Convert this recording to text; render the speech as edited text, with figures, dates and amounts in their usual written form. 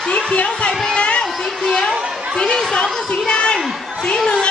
สีเขียวใส่ไปแล้ว สีเขียว สีที่สองคือสีแดง สีเหลือง